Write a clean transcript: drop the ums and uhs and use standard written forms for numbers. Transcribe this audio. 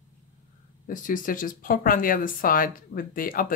Those two stitches, pop around the other side with the other